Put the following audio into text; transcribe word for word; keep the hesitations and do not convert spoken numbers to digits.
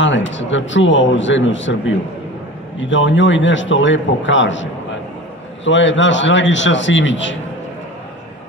Da čuva ovu zemlju Srbiju i da o njoj nešto lepo kaže. To je naš Dragiša Simić.